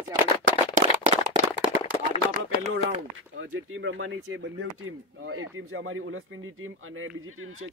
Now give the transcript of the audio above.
આજનો આપણો પહેલો રાઉન્ડ, જે ટીમ રમવાની છે બંને ટીમ, એક ટીમ છે અમારી ઉલસપિંડી ટીમ અને બીજી ટીમ છે.